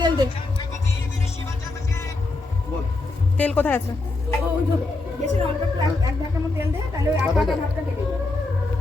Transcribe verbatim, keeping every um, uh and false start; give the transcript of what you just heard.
তেল দে। তেল কোথায় আছে? বেশি না, অল্প একটু এক- এক ঢাকার মতো তেল দে, তাহলে ওই আঠা আঠা ভাবটা কেটে যাবে।